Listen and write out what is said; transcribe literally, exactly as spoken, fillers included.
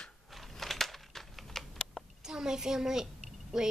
Tell my family.